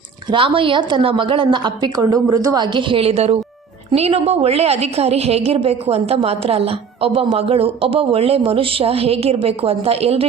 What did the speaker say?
ರಾಮಯ್ಯ ತನ್ನ ಮಗಳನ್ನ ಅಪ್ಪಿಕೊಂಡು ಮೃದುವಾಗಿ ಹೇಳಿದರು, ನೀನೊಬ್ಬ ಒಳ್ಳೆ ಅಧಿಕಾರಿ ಹೇಗಿರಬೇಕು ಅಂತ ಮಾತ್ರ ಅಲ್ಲ, ಒಬ್ಬ ಮಗಳು, ಒಬ್ಬ ಒಳ್ಳೆ ಮನುಷ್ಯ ಹೇಗಿರಬೇಕು ಅಂತ ಎಲ್ರಿಗೂ.